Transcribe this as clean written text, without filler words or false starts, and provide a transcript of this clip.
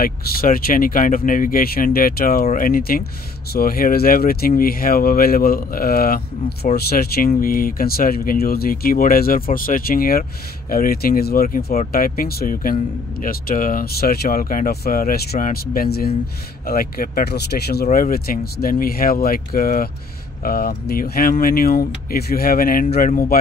Like search any kind of navigation data or anything. So here is everything we have available for searching. We can search, we can use the keyboard as well for searching. Here everything is working for typing, so you can just search all kind of restaurants, benzene, like petrol stations or everything. Then we have like the home menu. If you have an Android mobile.